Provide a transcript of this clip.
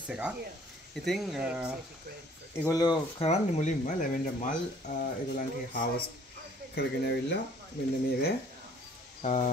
එකක්. ඉතින් ඒගොල්ලෝ කරන්නේ මුලින්ම ලැවෙන්ඩර් මල් ඒගොල්ලන්ගේ හාවස්ට් කරගෙන ඇවිල්ලා මෙන්න මේ.